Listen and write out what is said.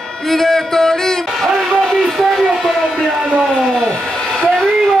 Y de Tolima. ¡Al magisterio colombiano! ¡Que viva!